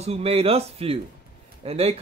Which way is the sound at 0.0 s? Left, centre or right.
Right.